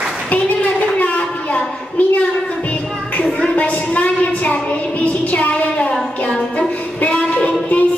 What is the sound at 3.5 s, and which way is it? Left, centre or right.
A woman's voice, left.